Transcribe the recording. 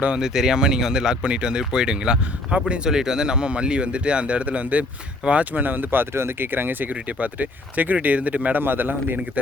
வந்து தெரியாமல் நீங்கள் வந்து லாக் பண்ணிட்டு வந்து போயிடுங்களா அப்படின்னு சொல்லிட்டு வந்து நம்ம மல்லி வந்துட்டு அந்த இடத்துல வந்து வாட்ச்மேனை வந்து பார்த்துட்டு வந்து கேட்குறாங்க. செக்யூரிட்டியை பார்த்துட்டு செக்யூரிட்டி இருந்துட்டு மேடம் அதெல்லாம் வந்து எனக்கு